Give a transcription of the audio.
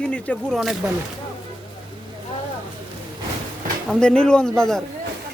চিনির চেয়ে গুড় অনেক ভালো। আমাদের নীলগঞ্জ বাজার।